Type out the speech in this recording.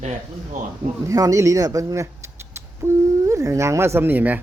แดดมันฮ้อน ฮ้อนอีหลีเนี่ย เบิ่งนะ ปื๊ด ย่างมาส่ำนี่แหม